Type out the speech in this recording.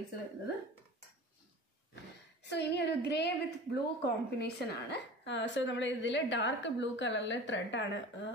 വരുന്നത്. സോ ഇനി ഒരു ഗ്രേ വിത്ത് ബ്ലൂ കോമ്പിനേഷൻ ആണ്. സോ നമ്മൾ ഇതിൽ ഡാർക്ക് ബ്ലൂ കളറിലെ ത്രെഡാണ്.